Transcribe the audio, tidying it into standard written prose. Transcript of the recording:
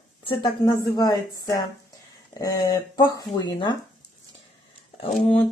Це так називається пахвина. От.